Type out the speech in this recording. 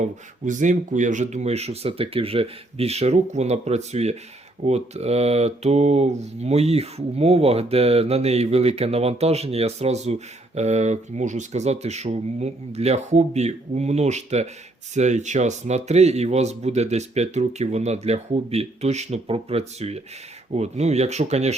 Узимку, я вже думаю, що все-таки вже більше року вона працює. От, то в моїх умовах, де на неї велике навантаження, я сразу можу сказати, що для хобі умножте цей час на 3, і у вас буде десь 5 років вона для хобі точно пропрацює. От, ну, якщо, звісно,